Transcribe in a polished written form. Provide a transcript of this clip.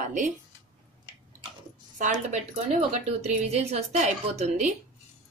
Salt పెట్టుకొని ఒక 2-3 whistles వస్తే అయిపోతుంది.